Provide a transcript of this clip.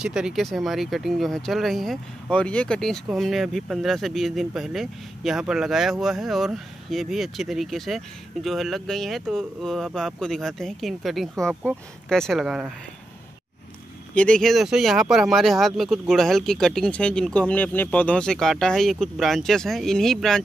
अच्छी तरीके से हमारी कटिंग जो है चल रही है और ये कटिंग्स को हमने अभी 15 से 20 दिन पहले यहाँ पर लगाया हुआ है और ये भी अच्छी तरीके से जो है लग गई हैं। तो अब आपको दिखाते हैं कि इन कटिंग्स को आपको कैसे लगाना है। ये देखिए दोस्तों, यहाँ पर हमारे हाथ में कुछ गुड़हल की कटिंग्स हैं जिनको हमने अपने पौधों से काटा है। ये कुछ ब्रांचेस हैं, इन्हीं ब्रांच।